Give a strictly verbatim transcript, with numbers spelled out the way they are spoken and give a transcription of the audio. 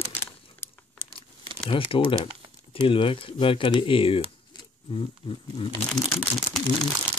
Här står det. Tillverkad i E U. Mm, mm, mm, mm, mm, mm, mm.